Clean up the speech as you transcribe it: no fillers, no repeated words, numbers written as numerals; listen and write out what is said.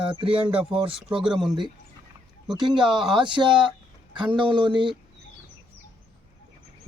3.5 hours programme ఉంది. ముఖ్యంగా Asia ఖండంలోని.